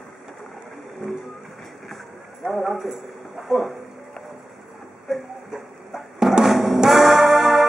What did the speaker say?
Andiamo avanti. Ora.